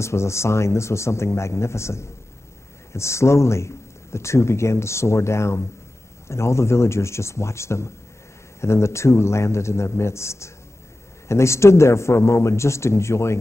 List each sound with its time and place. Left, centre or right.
0.0 s a man's voice: left